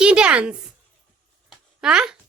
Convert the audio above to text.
কি ডান্স? হ্যাঁ।